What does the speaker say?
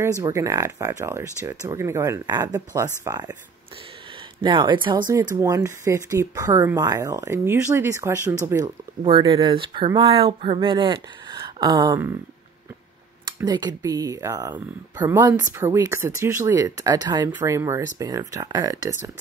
Is, we're going to add $5 to it. So we're going to go ahead and add the plus 5. Now it tells me it's $1.50 per mile, and usually these questions will be worded as per mile, per minute. They could be per months, per weeks. It's usually a time frame or a span of distance.